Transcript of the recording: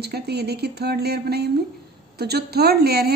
करते। ये देखिए थर्ड लेयर बनाई हमने। तो जो थर्ड लेयर है।